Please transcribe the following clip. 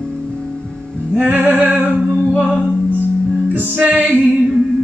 Never was the same.